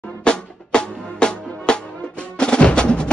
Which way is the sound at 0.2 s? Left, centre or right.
Left.